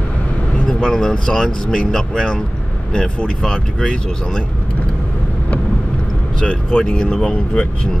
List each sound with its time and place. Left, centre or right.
0.7 s speech: centre
6.4 s speech: centre